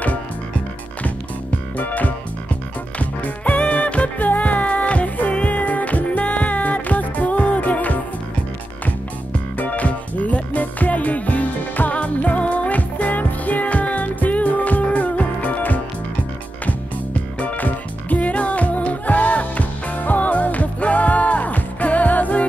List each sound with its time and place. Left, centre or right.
1.8 s music: left
9.6 s music: left
17.4 s music: left